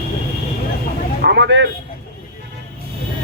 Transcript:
আমাদের।